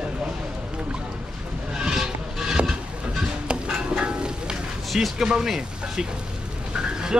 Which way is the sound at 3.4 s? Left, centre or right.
Centre.